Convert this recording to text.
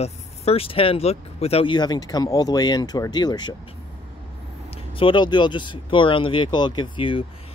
First-hand look without you having to come all the way into our dealership. So what I'll do, I'll just go around the vehicle, I'll give you